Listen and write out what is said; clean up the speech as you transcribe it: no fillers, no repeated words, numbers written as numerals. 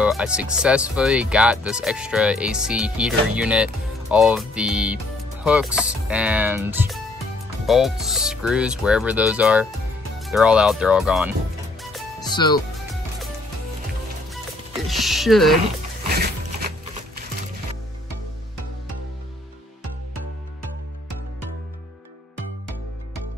I successfully got this extra AC heater unit, all of the hooks and bolts, screws, wherever those are, they're all out, they're all gone. So it should.